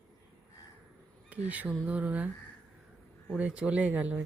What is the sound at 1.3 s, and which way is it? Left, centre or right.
Speech, centre.